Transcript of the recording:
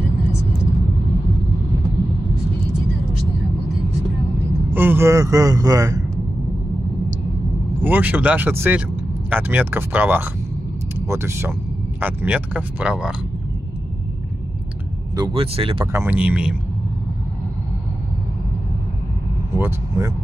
В общем, наша цель — отметка в правах. Вот и все. Отметка в правах. Другой цели пока мы не имеем. Вот мы.